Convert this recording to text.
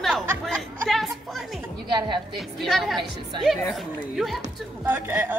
No, but that's funny. You gotta have thick skin on patient Sunday. Yeah, definitely. You have to. Okay.